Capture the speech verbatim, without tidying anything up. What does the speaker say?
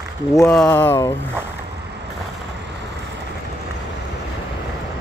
Wow.